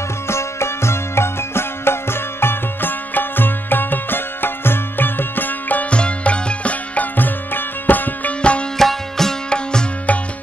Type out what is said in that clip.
(no speech)